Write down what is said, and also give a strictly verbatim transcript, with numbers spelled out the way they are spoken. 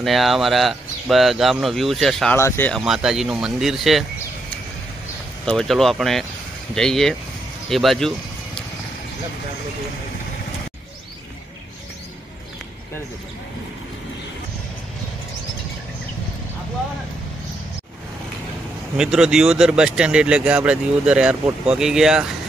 અને આ અમારા ગામનો વ્યૂ છે, શાળા છે, આ માતાજીનું મંદિર છે. તો હવે ચલો આપણે જઈએ એ બાજુ. મિત્રો, દિયોદર બસ સ્ટેન્ડ એટલે કે આપણે દિયોદર એરપોર્ટ પહોંચી ગયા.